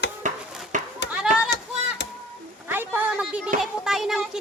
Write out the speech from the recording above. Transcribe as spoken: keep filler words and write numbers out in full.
Ay po, magbibigay po tayo ng.